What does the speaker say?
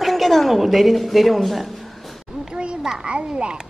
한 계단으로 내려온다. 우돌이 말래.